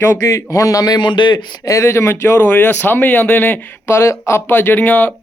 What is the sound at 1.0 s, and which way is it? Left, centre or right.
Speech, left.